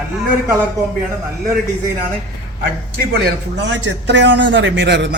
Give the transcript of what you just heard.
നല്ലൊരു കളർ കോമ്പിയാണ്, നല്ലൊരു ഡിസൈനാണ്, അടിപൊളിയാണ്. ഫുള്ളായിട്ട് എത്രയാണ് എന്നറിയാം മിറർ.